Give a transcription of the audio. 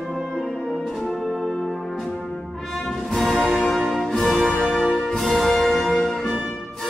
(no speech)